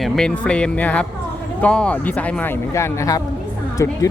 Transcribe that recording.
Mainframe เนี่ยครับ ก็ดีไซน์ใหม่เหมือนกันนะครับ จุดยึด